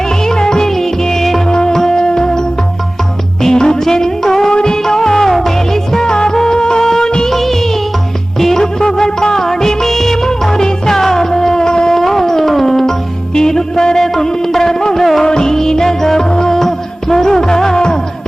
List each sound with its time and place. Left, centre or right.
0.3 s music: left
0.7 s music: centre
1.5 s music: left
6.1 s music: left
7.3 s music of bollywood: centre
8.4 s music: centre
11.0 s a sound: centre
11.9 s music: centre
15.3 s music: left